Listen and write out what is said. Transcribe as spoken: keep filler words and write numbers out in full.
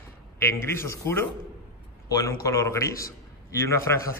En gris oscuro o en un color gris y una franja.